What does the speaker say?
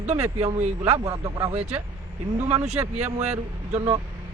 মাধ্যমে পিএমওইগুলা বরাদ্দ করা হয়েছে। হিন্দু মানুষের পিএমও এর জন্য।